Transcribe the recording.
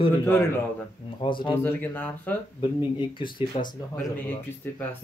4 yil oldin. Hozirgi narxi 1200 tepasida hozir. 1200 tepasida.